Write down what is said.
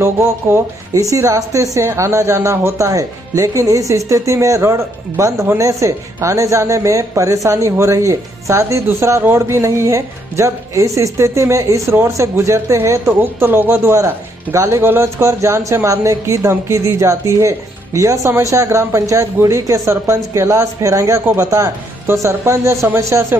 लोगों को इसी रास्ते से आना जाना होता है, लेकिन इस स्थिति में रोड बंद होने से आने जाने में परेशानी हो रही है। साथ ही दूसरा रोड भी नहीं है। जब इस स्थिति में इस रोड से गुजरते हैं तो उक्त लोगों द्वारा गाली गलौज कर जान से मारने की धमकी दी जाती है। यह समस्या ग्राम पंचायत गुड़ी के सरपंच कैलाश फेरांगिया को बताया तो सरपंच ने समस्या से।